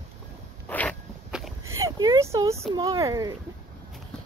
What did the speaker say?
You're so smart.